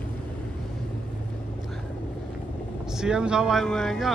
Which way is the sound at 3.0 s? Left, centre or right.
Centre.